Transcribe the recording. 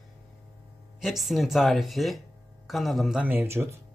Hepsinin tarifi kanalımda mevcut.